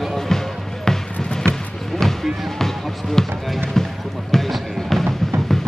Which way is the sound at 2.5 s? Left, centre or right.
Centre.